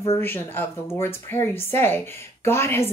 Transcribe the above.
Version of the Lord's Prayer you say, God has